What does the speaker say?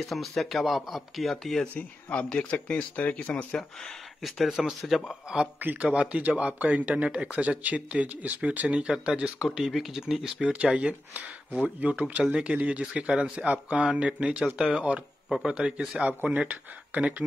ये समस्या क्या आपकी आती है ऐसी, आप देख सकते हैं इस तरह की समस्या। इस तरह समस्या जब आपकी कब आती है, जब आपका इंटरनेट एक्सेस अच्छी तेज स्पीड से नहीं करता, जिसको टीवी की जितनी स्पीड चाहिए वो यूट्यूब चलने के लिए, जिसके कारण से आपका नेट नहीं चलता है और प्रॉपर तरीके से आपको नेट कनेक्ट।